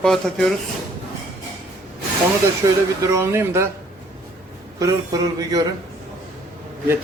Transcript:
Kapağı takıyoruz. Onu da şöyle bir drone'layayım da pırıl pırıl bir görün.